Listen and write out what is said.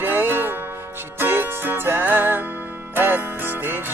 Jane, she takes the time at the station.